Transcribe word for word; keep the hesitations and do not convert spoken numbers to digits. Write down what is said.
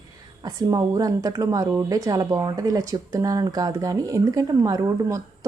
అసలు మా ఊరు అంతట్లో మా రోడ్డే చాలా బాగుంటుంది. ఇలా చెప్తున్నానని కాదు కానీ, ఎందుకంటే మా రోడ్డు మొత్తం.